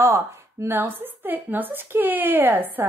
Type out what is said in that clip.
Ó, não se esqueça.